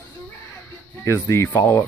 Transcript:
Is the follow-up.